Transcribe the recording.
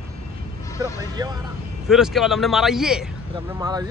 फिर हमने ये मारा, फिर उसके बाद हमने मारा ये, फिर हमने मारा।